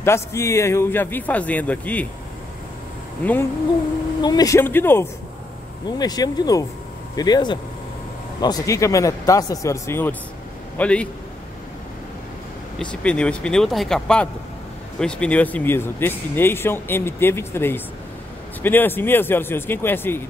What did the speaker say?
Das que eu já vi fazendo aqui, não mexemos de novo. Não mexemos de novo, beleza? Nossa, que caminhonetaça, senhoras e senhores. Olha aí. Esse pneu tá recapado? Ou esse pneu é assim mesmo? Destination MT23. Esse pneu é assim mesmo, senhoras e senhores? Quem conhece